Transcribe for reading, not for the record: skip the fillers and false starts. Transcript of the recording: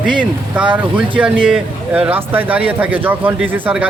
দিন তার wheel chair নিয়ে রাস্তায় দাঁড়িয়ে থাকে, যখন ডিসি স্যার।